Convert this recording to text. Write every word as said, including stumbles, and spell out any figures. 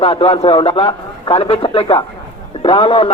Advance గా ఉండాలా, కనిపించాలి. ఇక డ్రాలో.